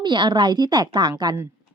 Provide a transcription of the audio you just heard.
มีอะไรที่แตกต่างกัน